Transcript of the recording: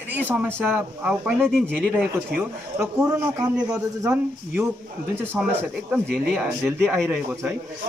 धेरै समस्या अब पहिल्यैदेखि झेलिरहेको थियो र कोरोना कालले गर्दा चाहिँ झन् यो जुन चाहिँ समस्या एकदम झेल्दै आइरहेको छ है।